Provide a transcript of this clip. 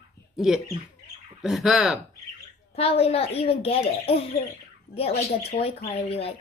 Yeah. Probably not even get it. Get like a toy car and be like,